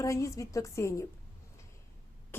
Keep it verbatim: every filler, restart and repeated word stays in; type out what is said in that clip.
Організм від токсинів.